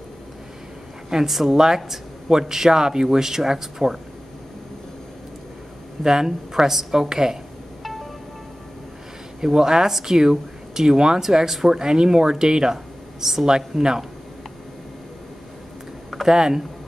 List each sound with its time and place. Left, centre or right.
1.3 s speech: centre
2.2 s speech: centre
6.0 s speech: centre
7.8 s music: centre
9.4 s speech: centre
16.3 s speech: right